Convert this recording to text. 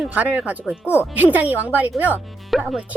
발을 가지고 있고 굉장히 왕발이고요.